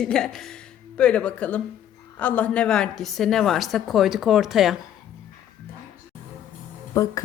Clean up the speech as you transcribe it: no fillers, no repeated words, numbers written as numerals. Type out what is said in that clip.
Böyle bakalım. Allah ne verdiyse ne varsa koyduk ortaya. Bakın.